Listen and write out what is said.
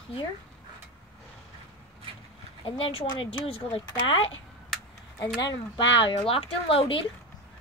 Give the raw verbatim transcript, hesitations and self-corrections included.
Here. And then what you wanna do is go like that. And then, wow, you're locked and loaded.